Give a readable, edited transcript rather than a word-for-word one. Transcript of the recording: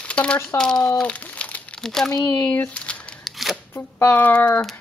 Summersalt, gummies, the fruit bar.